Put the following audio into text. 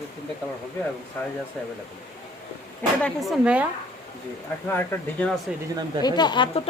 তিনটা কালার হবে এবং সাইজ আছে অ্যাভেলেবল। এটা দেখাচ্ছেন ভাইয়া? জি, এখন আরেকটা ডিজাইন আছে, এই ডিজাইন আমি দেখাই। এটা এতটা।